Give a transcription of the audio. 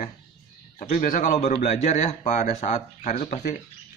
Tapi biasa kalau baru belajar ya, pada saat karet itu pasti.